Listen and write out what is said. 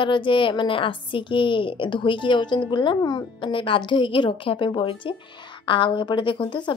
ଯେ ମାନେ ଆସିକି ଧୋଇକି ଯାଉଛନ୍ତି ବୋଲି ନା, ମାନେ ବାଧ୍ୟ ହେଇକି ରଖିବା ପାଇଁ ପଡ଼ୁଛି। ଆଉ ଏପଟେ ଦେଖନ୍ତୁ।